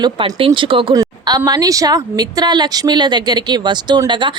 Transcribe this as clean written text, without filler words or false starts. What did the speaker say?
పట్టించుకోకుండా మనీష మిత్ర లక్ష్మిల దగ్గరికి వస్తూ ఉండగా.